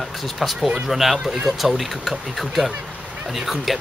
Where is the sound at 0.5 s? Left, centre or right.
Centre.